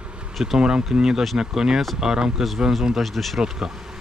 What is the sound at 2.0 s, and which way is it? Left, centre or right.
Speech, centre.